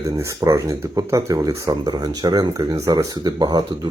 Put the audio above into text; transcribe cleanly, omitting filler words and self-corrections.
Один із справжніх депутатів Олександр Гончаренко. Він зараз сюди багато дуже.